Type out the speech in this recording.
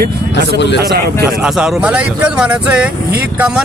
असं तुमच्यावर आरोप केला. असा आरोप मला इतकंच म्हणायचं आहे, ही कमान.